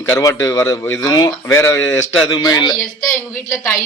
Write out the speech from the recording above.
கருவாட்டு வர இதுவும் வேற எக்ஸ்ட்ரா எதுவுமே இல்லை. எக்ஸ்ட்ரா எங்க வீட்டுல.